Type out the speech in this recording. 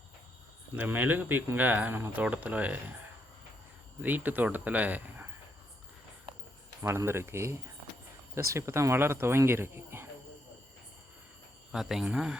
இந்த மெழுகு பீக்கங்காய் நம்ம தோட்டத்தில், வீட்டு தோட்டத்தில் வளர்ந்துருக்கு. ஜஸ்ட் இப்போ தான் வளர துவங்கியிருக்கு. பார்த்தீங்கன்னா.